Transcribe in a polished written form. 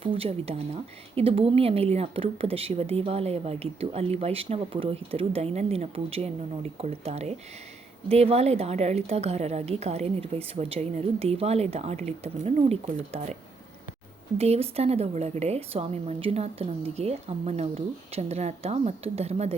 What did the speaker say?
ಪೂಜಾ ವಿಧಾನ. ಇದು ಭೂಮಿಯ ಮೇಲಿನ ಅಪರೂಪದ ಶಿವ ದೇವಾಲಯವಾಗಿದ್ದು, ಅಲ್ಲಿ ವೈಷ್ಣವ ಪುರೋಹಿತರು ದೈನಂದಿನ ಪೂಜೆಯನ್ನು ನೋಡಿಕೊಳ್ಳುತ್ತಾರೆ. ದೇವಾಲಯದ ಆಡಳಿತಗಾರರಾಗಿ ಕಾರ್ಯನಿರ್ವಹಿಸುವ ಜೈನರು ದೇವಾಲಯದ ಆಡಳಿತವನ್ನು ನೋಡಿಕೊಳ್ಳುತ್ತಾರೆ. ದೇವಸ್ಥಾನದ ಒಳಗಡೆ ಸ್ವಾಮಿ ಮಂಜುನಾಥನೊಂದಿಗೆ ಅಮ್ಮನವರು, ಚಂದ್ರನಾಥ ಮತ್ತು ಧರ್ಮದೈವ.